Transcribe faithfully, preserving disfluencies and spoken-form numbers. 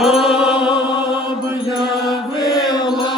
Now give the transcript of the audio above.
Об'явила.